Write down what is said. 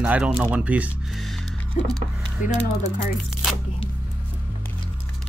I don't know One Piece. We don't know the cards. Okay.